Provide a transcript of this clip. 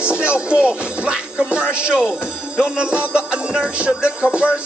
Still for black commercial. Don't allow the inertia, the converse.